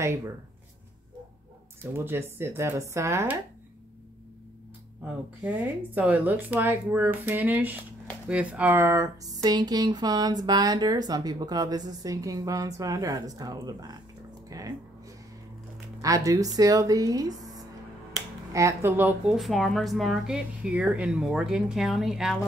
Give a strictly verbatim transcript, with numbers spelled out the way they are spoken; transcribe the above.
Saver. So we'll just sit that aside. Okay, so it looks like we're finished with our sinking funds binder. Some people call this a sinking funds binder. I just call it a binder, okay? I do sell these at the local farmers market here in Morgan County, Alabama.